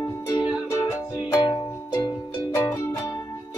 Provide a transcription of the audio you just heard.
(no speech)